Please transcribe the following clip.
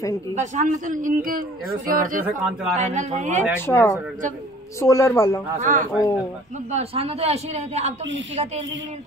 बरसात में तो इनके सूर्य से काम चला रहे हैं। अच्छा, जब सोलर वाला। हाँ। ओ बरसात में तो ऐसे ही रहते हैं, अब तो मिट्टी का तेल भी नहीं मिलता।